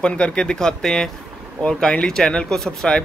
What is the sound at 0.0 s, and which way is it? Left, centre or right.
A man's voice, centre.